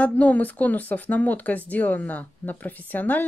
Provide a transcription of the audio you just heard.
На одном из конусов намотка сделана на профессиональном.